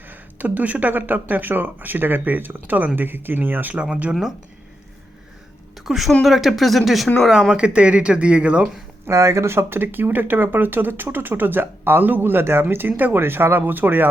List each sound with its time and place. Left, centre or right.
0.1 s speech: right
3.8 s speech: centre
4.1 s speech: centre
5.8 s speech: centre
7.5 s speech: centre
9.0 s speech: right